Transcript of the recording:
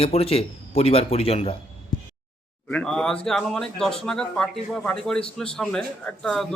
পড়েছে পরিবার পরিজনরা। আজকে আনুমানিক 10টা নাগাদ পাটিগড় স্কুলের সামনে একটা।